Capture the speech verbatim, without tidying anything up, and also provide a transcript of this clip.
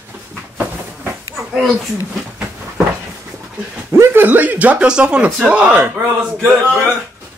What's wrong with you? Nigga, look, you dropped yourself on the floor. Up, bro, what's good, bro?